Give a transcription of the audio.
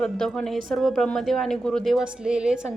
रद्द होणे हे सर्व ब्रह्मदेव आणि गुरुदेव असलेले.